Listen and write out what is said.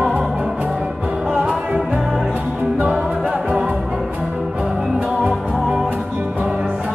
会えないのだろう。残り。